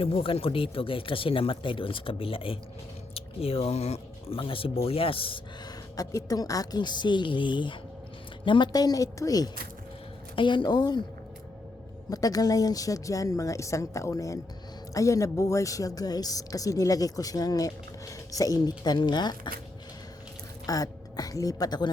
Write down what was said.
Sinubukan ko dito, guys, kasi namatay doon sa kabila eh. Yung mga sibuyas. At itong aking sili, namatay na ito eh. Ayan oh. Matagal na yan siya dyan, mga isang taon na yan. Ayan, nabuhay siya, guys. Kasi nilagay ko siya nga sa initan nga. At lipat ako.